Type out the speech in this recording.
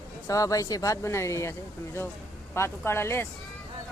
સવાભાઈ છે ભાત બનાવી રહ્યા છે. તમે જો, ભાત ઉકાળા લેસ.